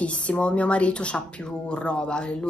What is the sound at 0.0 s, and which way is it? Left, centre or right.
A woman's voice, left.